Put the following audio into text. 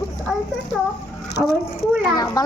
Books also so our school.